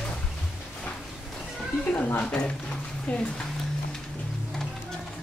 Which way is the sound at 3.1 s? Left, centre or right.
Left.